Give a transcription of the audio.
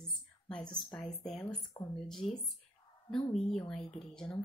Mas os pais delas, como eu disse, não iam à igreja, não.